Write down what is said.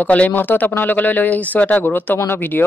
এই মুহূৰ্তত আপোনালোকলৈ লৈ আহিছোঁ এটা গুৰুত্বপূৰ্ণ ভিডিঅ'।